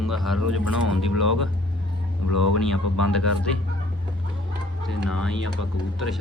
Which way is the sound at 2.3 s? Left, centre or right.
Left.